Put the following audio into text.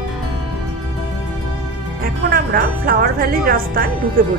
এখন আমরা ফ্লাওয়ার ভ্যালির রাস্তায় ঢুকে পড়েছি।